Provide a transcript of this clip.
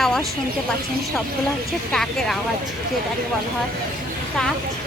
আওয়াজ শুনতে পাচ্ছেন সবগুলো হচ্ছে কাকের আওয়াজ, যেটাকে বলা হয় কাক।